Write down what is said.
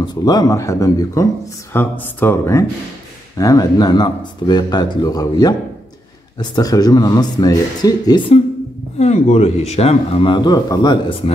الله، مرحبا بكم. صفحة 46. نعم، عندنا هنا تطبيقات لغوية. استخرج من النص ما يأتي. اسم، نقولوا هشام، أمادو، عطا الله الأسماء.